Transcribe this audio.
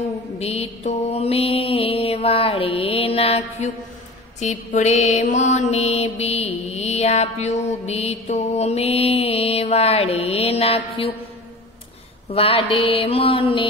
બી તો મેં વાળે નાખ્યું. ચીપડે મને બી આપ્યું, બી તો મેં વાળે નાખ્યું. વાડે મને.